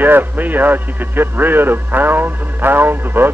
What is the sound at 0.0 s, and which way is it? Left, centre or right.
A man's voice, right.